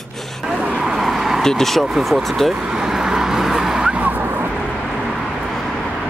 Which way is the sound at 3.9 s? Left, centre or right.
Right.